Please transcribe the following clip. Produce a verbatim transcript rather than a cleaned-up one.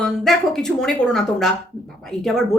দেখো কিছু মনে করো না তোমরা। বাবা, এটা আবার।